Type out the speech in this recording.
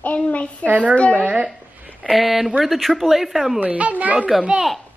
And my sister. And Arlette. And we're the AAA family. And Welcome.